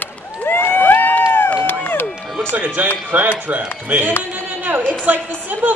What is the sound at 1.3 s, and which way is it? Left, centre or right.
Run, left.